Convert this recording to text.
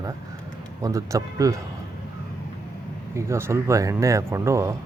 ಒಂದು ತಪ್ಪಲು ಈಗ ಸ್ವಲ್ಪ ಎಣ್ಣೆ ಹಾಕ್ಕೊಂಡು.